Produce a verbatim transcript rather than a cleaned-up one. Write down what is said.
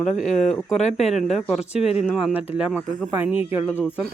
അവിടെ കുറേ പേരുണ്ട്, കുറച്ച് പേര് ഇന്ന് വന്നിട്ടില്ല. മക്കൾക്ക് പനിയൊക്കെയുള്ള ദിവസം.